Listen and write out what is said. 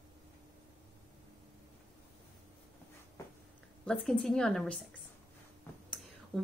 Let's continue on number 6.